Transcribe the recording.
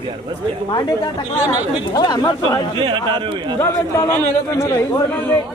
यार बस क्या? पांडे क्या टकला है? अमर तो मुझे हटा रहे हो यार। पूरा वेट डाला मेरे पे, मैं रही।